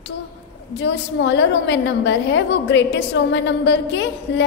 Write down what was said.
तो जो smaller Roman number है वो greatest Roman number के